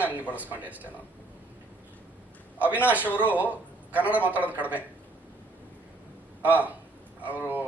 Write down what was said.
ಹಂಗೆ ಬಳಸ್ಕೊಂಡೆ ಅಷ್ಟೇ ನಾನು. ಅವಿನಾಶ್ ಅವರು ಕನ್ನಡ ಮಾತಾಡೋದು ಕಡಿಮೆ. ಅವರು.